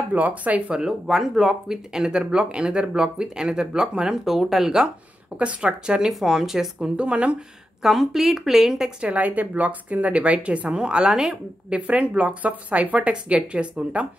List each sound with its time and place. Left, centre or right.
0.1 s speech: right
0.7 s speech: centre
5.4 s a woman's voice: right
7.0 s a woman's voice: right
7.8 s speech: centre
9.0 s a woman's voice: right; by 11.3 s centre
11.7 s a woman's voice: right